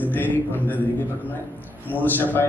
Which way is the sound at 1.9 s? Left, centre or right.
Left.